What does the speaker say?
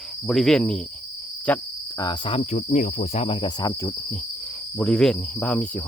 บริเวณนี้จักสามจุด มีข้าวโพดสามอันก็สามจุดนี่ บริเวณนี้บ่าวมีสิ